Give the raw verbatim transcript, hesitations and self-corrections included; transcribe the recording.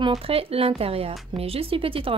Montrer l'intérieur. Mais juste une petite.